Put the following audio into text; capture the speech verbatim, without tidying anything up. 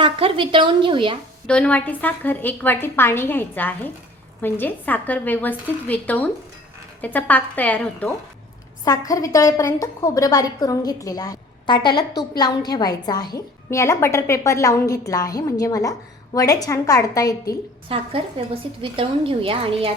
साखर वितळून घेऊया. दोन वाटी साखर, एक वाटी पाणी घ्यायचं आहे, म्हणजे साखर व्यवस्थित वितळून त्याचा पाक तयार होतो. साखर वितळेपर्यंत खोबरं बारीक करून घेतलेलं आहे. ताटाला तूप लावून ठेवायचं आहे. मी याला बटर पेपर लावून घेतला आहे, म्हणजे मला वडे छान काढता येतील. साखर व्यवस्थित वितळून घेऊया आणि या.